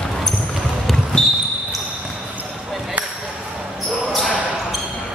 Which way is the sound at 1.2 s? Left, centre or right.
Centre.